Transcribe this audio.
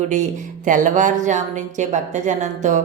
గుడి తెల్లవారుజాము నుంచే భక్తజనంతో.